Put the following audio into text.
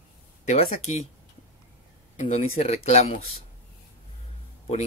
Te vas aquí, en donde dice reclamos por